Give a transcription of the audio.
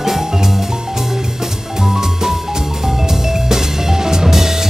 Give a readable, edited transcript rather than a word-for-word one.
(no speech)